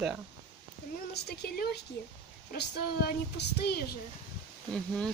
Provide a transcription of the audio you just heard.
Да. Они у нас такие легкие. Просто они пустые же. Угу.